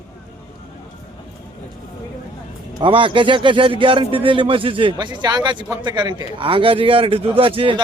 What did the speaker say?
मामा, कशा कशाची गॅरंटी दिली म्हशीची? म्हशीच्या अंगाची फक्त गॅरंटी आहे. अंगाची गॅरंटी, दुधाची?